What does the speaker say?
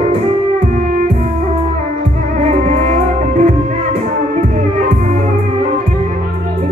(no speech)